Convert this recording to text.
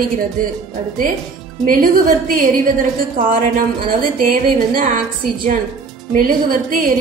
அடுத்து மெழுகுவர்த்தி எரிவதற்கு காரணம், அதாவது தேவை வந்து ஆக்சிஜன். மெழுகுவர்த்தி.